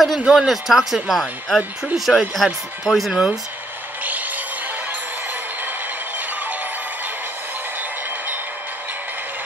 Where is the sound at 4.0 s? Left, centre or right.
Right.